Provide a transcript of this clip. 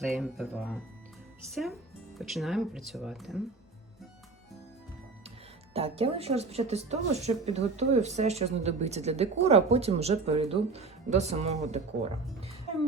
Клеєм ПВА. Все, починаємо працювати. Так, я вирішила розпочати з того, що підготую все, що знадобиться для декору, а потім вже перейду до самого декора.